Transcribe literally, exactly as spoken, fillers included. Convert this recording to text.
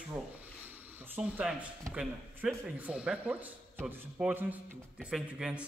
Roll. So sometimes you can trip and you fall backwards, so it is important to defend against.